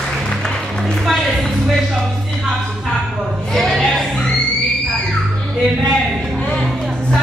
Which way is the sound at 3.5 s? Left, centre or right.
Centre.